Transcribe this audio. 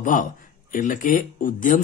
અભાવ, એટલે કે ઉદ્યમ.